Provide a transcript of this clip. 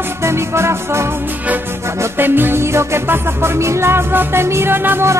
De mi corazón. Cuando te miro que pasas por mi lado, te miro enamorado.